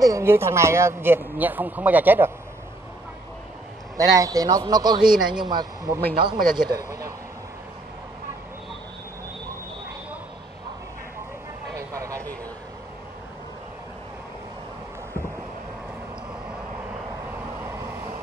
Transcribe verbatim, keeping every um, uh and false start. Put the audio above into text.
Như thằng này diệt không không bao giờ chết được. Đây này thì nó nó có ghi này, nhưng mà một mình nó không bao giờ diệt được.